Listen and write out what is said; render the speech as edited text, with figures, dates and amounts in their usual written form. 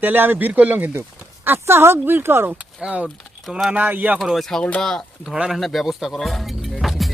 তাহলে আমি বীর করলাম কিন্তু। আচ্ছা হোক, বীর করো। তোমরা না ইয়া করো, ওই ছাগলটা ধরার এখানে ব্যবস্থা করো। মেডিসিন।